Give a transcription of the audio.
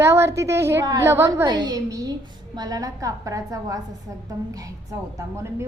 त्यावरती ते हे लवंग नाहीये मी, मला ना कापराचा वास असा एकदम घ्यायचा होता म्हणून मी.